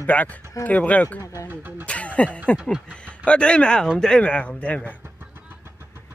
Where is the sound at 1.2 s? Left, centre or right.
Left.